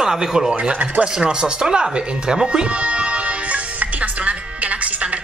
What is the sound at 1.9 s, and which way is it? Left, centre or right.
Music, right.